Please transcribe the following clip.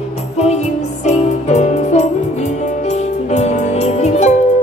我要成共歡宴，年年。